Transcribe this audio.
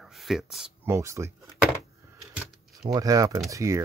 Fits, mostly. So what happens here?